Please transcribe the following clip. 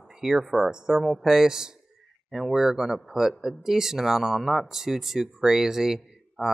Here for our thermal paste, and we're going to put a decent amount on, not too crazy.